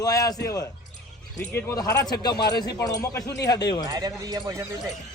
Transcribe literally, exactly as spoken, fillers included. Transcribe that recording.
આયા છે હવે. ક્રિકેટમાં તો હારા છક્કા મારે છે, પણ ઓમાં કશું નહીં હડે હવે.